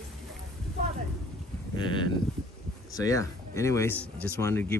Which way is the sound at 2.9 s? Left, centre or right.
Centre.